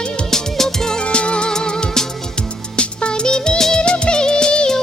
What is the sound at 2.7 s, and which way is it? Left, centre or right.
Music, left.